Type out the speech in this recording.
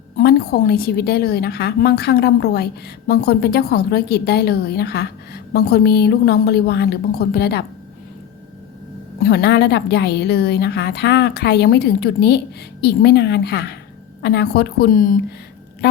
มั่นคงในชีวิตได้เลยนะคะ มั่งคั่งร่ำรวย บางคนเป็นเจ้าของธุรกิจได้เลยนะคะ บางคนมีลูกน้องบริวารหรือบางคนเป็นระดับ หัวหน้าระดับใหญ่เลยนะคะ ถ้าใครยังไม่ถึงจุดนี้อีกไม่นานค่ะ อนาคตคุณ